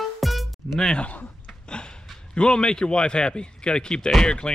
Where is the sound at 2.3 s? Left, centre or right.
Left.